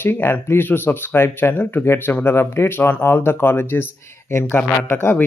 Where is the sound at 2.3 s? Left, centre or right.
Left.